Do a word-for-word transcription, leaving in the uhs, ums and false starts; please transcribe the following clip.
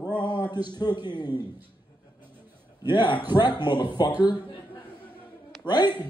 Rock is cooking. Yeah, crack, motherfucker. Right?